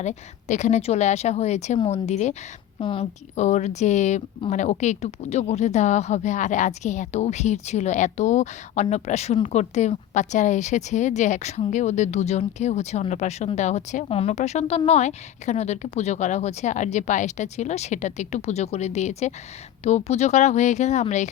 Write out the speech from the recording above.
তো এখানে চলে আসা হয়েছে মন্দিরে। ওর যে মানে ওকে একটু পুজো করে দেওয়া হবে। আর আজকে এত ভিড় ছিল, এত অন্নপ্রাশন করতে বাচ্চারা এসেছে যে একসঙ্গে ওদের দুজনকে হচ্ছে অন্নপ্রাশন দেওয়া হচ্ছে। অন্নপ্রাশন তো নয়, এখানে ওদেরকে পুজো করা হচ্ছে। আর যে পায়েসটা ছিল সেটাতে একটু পুজো করে দিয়েছে। তো পুজো করা হয়ে গেলে আমরা।